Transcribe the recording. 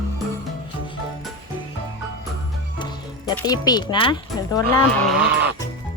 อย่าตีปีกนะ เดี๋ยวโดนหน้าแบบนี้